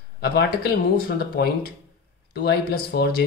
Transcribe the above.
A particle moves from the point 2i plus 4j.